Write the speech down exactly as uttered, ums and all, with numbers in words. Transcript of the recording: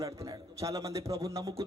మాట్లాడుతున్నాడు. చాలా మంది ప్రభు నమ్ముకు.